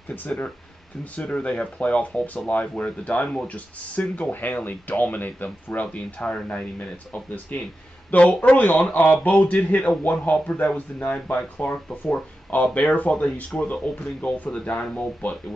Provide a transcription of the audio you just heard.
Consider they have playoff hopes alive, where the Dynamo just single-handedly dominate them throughout the entire 90 minutes of this game. Though early on, Bo did hit a one-hopper that was denied by Clark before Bear thought that he scored the opening goal for the Dynamo, but it